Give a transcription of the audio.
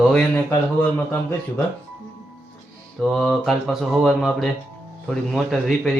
હવે એને કાલ સવારમાં કામ કરીશું કા? તો કાલ પાછું સવારમાં આપણે થોડીક મોટર રિપેરિંગ.